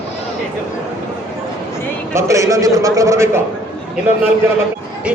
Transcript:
ಮಕ್ಕಳು, ಇನ್ನೊಂದಿಬ್ರು ಮಕ್ಕಳು ಬರಬೇಕು. ಇನ್ನೊಂದು ನಾಲ್ಕು ಜನ ಮಕ್ಕಳು.